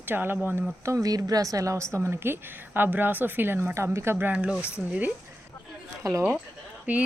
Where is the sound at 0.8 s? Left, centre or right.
Right.